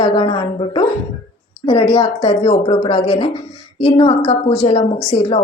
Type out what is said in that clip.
ಆಗೋಣ ಅಂದ್ಬಿಟ್ಟು ರೆಡಿ ಆಗ್ತಾಯಿದ್ವಿ ಒಬ್ರೊಬ್ರಾಗೇನೆ. ಇನ್ನು ಅಕ್ಕ ಪೂಜೆ ಎಲ್ಲ ಮುಗಿಸಿದ್ಲು.